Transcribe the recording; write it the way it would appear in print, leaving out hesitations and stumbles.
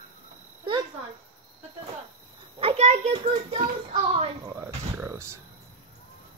Look. Put these on. Put those on. I gotta get those on. Oh, that's gross.